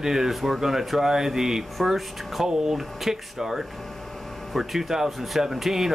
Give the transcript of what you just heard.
Is we're going to try the first cold kickstart for 2017.